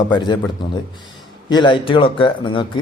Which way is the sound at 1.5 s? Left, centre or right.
Centre.